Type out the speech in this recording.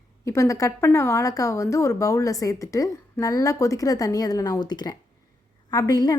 இப்போ இந்த கட் பண்ண வாழைக்காவை வந்து ஒரு பவுலில் சேர்த்துட்டு நல்லா கொதிக்கிற தண்ணியை அதில் நான் ஊற்றிக்கிறேன். அப்படி இல்லைன்னா